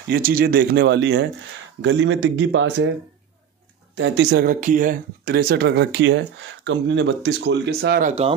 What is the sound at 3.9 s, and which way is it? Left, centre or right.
Speech, right.